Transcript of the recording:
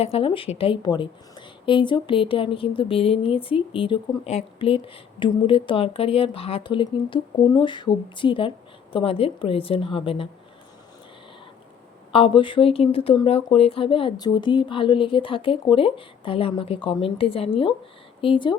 দেখালাম সেটাই পরে। এই যে প্লেটে আমি কিন্তু বেড়ে নিয়েছি। এইরকম এক প্লেট ডুমুরের তরকারি আর ভাত হলে কিন্তু কোনো সবজির আর তোমাদের প্রয়োজন হবে না। অবশ্যই কিন্তু তোমরাও করে খাবে, আর যদি ভালো লেগে থাকে করে তাহলে আমাকে কমেন্টে জানিও। এই যে।